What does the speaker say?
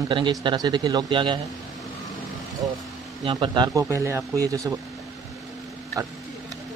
करेंगे इस तरह से। देखिए लॉक दिया गया है और यहाँ पर तार को पहले आपको ये जैसे।